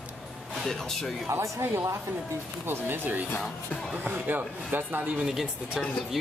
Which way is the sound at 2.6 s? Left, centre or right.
Right.